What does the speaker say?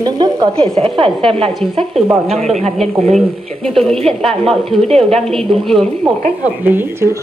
Nước Đức có thể sẽ phải xem lại chính sách từ bỏ năng lượng hạt nhân của mình, nhưng tôi nghĩ hiện tại mọi thứ đều đang đi đúng hướng một cách hợp lý chứ.